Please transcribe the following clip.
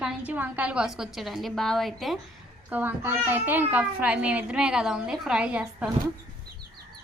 నుంచి వంకాయలు కోసుకొచ్చాడండి బావ అయితే. ఇంకా వంకాయలతో అయితే ఇంకా ఫ్రై, మేమిద్దరమే కదా ఉంది, ఫ్రై చేస్తాను.